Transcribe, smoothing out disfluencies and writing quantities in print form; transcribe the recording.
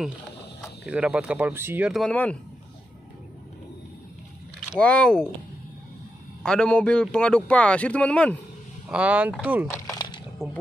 Kita dapat kapal pesiar teman-teman. Wow, ada mobil pengaduk pasir teman-teman. Mantul.